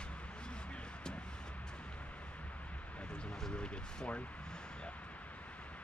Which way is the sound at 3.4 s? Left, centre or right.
Centre.